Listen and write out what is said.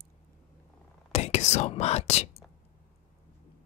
Thank you so much.